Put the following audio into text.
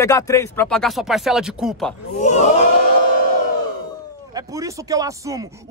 Pegar três pra pagar sua parcela de culpa. É por isso que eu assumo.